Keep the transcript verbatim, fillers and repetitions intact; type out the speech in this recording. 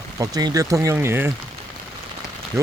박정희 대통령님.